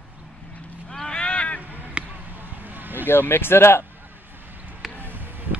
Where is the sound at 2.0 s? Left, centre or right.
Centre.